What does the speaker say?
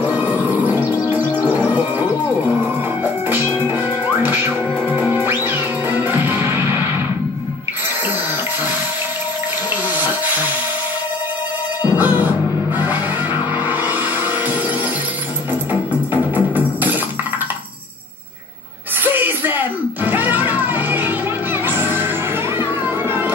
Seize them!